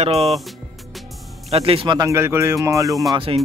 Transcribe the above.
Pero at least matanggal ko lang yung mga luma kasi.